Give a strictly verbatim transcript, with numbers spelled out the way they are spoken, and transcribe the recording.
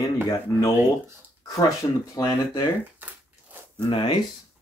And you got Knull crushing the planet there. Nice.